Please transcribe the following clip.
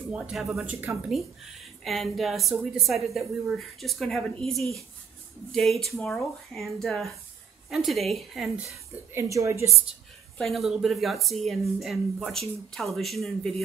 Want to have a bunch of company, and so we decided that we were just going to have an easy day tomorrow and today, and enjoy just playing a little bit of Yahtzee and watching television and video.